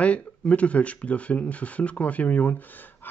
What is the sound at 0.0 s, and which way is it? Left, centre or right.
A man's voice, centre.